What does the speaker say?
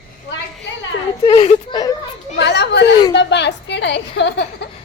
मला बोलत बास्केट आहे का?